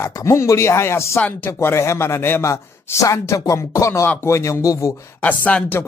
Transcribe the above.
Mungu liye hai, asante kwa rehema na neema, asante kwa mkono wako wenye nguvu, asante.